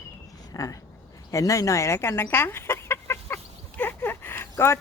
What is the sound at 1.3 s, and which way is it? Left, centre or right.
Chicken, left.